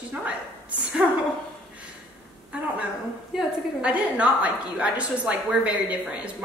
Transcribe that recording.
She's not. So, I don't know. Yeah, it's a good one. I did not like you. I just was like, we're very different is